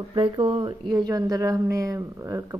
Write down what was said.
कपड़े को ये जो अंदर हमने।